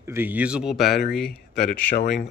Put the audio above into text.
The usable battery that it's showing